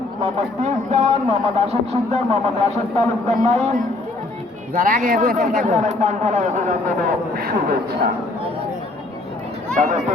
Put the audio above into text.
মোহাম্মদ পিয়ুষ দেওয়ান, মোহাম্মদ আশিক শিকদার, মোহাম্মদ রাশেদ তালুকদার নাইম। যার আগে জানাই প্রাণঢালা অভিনন্দন ও শুভেচ্ছা। তাদের।